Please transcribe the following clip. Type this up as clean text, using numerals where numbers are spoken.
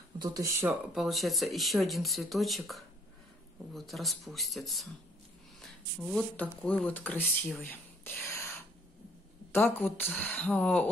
Тут еще, получается, еще один цветочек вот распустится. Вот такой вот красивый. Так вот.